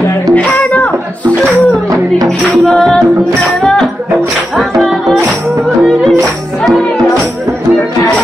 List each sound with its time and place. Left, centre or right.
0.3 s music: left
2.7 s music: centre
4.6 s music: centre